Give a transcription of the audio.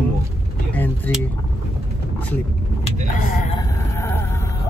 Entry slip.